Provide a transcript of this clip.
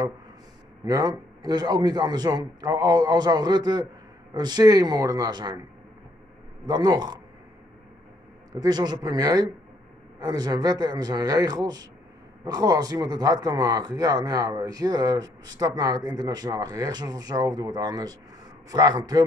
Ja, dus ook niet andersom. Al zou Rutte een seriemoordenaar zijn. Dan nog. Het is onze premier. En er zijn wetten en er zijn regels. Maar goh, als iemand het hard kan maken, ja, nou ja, weet je, stap naar het internationale gerechtshof of zo, of doe wat anders. Vraag aan Trump.